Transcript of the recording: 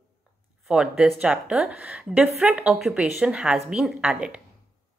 For this chapter, different occupation has been added.